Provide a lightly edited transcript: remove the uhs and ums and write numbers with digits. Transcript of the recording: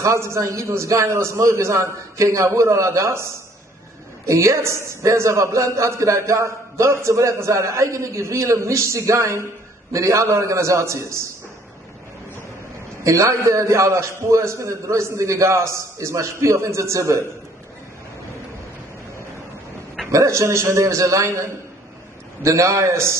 מחזק זיין אידן וואס גייען ארויס מוחה זיין קעגן העברה על הדת, און יעצט ווערן זיי פארבלענדט עד כדי כך דורכצוברעכן זייערע אייגענע גבולים נישט צו גיין מיט די אלע ארגאניזאציעס. און ליידער די אלע השפעות פון די דרויסנדיגע גאס איז משפיע אויף אונזער ציבור. מען רעדט שוין נישט פון דעם וואס זיי ליינען די נייעס.